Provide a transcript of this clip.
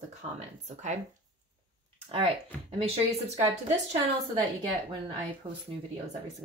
the comments, okay? All right, and make sure you subscribe to this channel so that you get when I post new videos every single